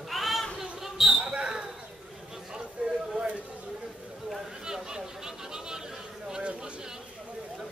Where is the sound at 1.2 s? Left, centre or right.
Right.